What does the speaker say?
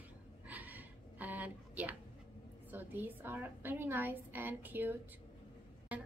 And yeah, so these are very nice and cute. And